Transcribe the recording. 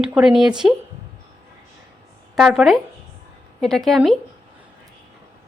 করে নিয়েছি। তারপরে এটাকে আমি